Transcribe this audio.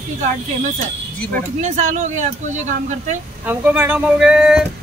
की card famous है। जी madam. कितने साल हो गए आपको ये काम करते? हमको मैडम हो गए।